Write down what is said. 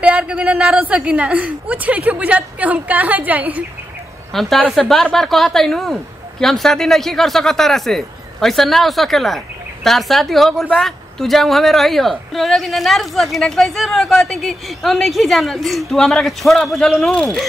प्यार के बिना ना रह सकीना। कुछ नहीं के बुझात के हम कहाँ जाए। हम तारा से बार बार कहत नु कि हम शादी नहीं कर सकत तारा से, ऐसा ना हो सकेला। तार शादी हो गुल बा, तू जा हमें रही हो। रोरा बिना ना रह सकीना, कैसे रोरा कहते कि हम नहीं जानत। तू हमरा के छोड़ा बुझल नु।